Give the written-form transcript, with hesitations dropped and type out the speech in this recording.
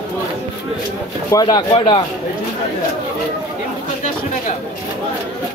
কয়টা কয়টা? 150 টাকা।